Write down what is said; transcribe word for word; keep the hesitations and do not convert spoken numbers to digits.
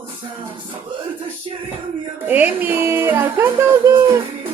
Emir, arkan doldu.